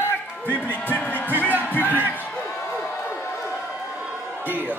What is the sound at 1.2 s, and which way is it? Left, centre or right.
Music, right.